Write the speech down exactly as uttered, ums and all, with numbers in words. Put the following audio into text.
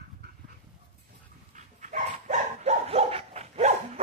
(no speech)